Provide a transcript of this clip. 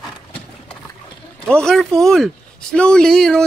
Oh, careful! Slowly,